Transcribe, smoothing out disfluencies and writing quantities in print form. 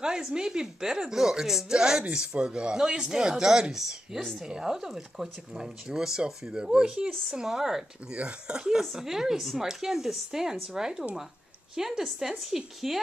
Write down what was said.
Is maybe better than No, it's daddy's foie gras. No, you stay out Daddy's. Of it. You stay out of it, котик мальчик. Do a selfie there, babe. Oh, He's smart. Yeah. He is very smart. He understands, right, Uma? He understands he can.